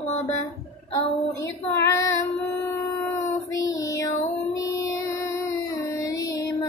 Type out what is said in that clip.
مسغبة أو إطعام في يوم ذي.